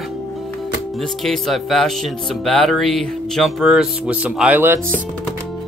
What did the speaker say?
In this case, I fashioned some battery jumpers with some eyelets.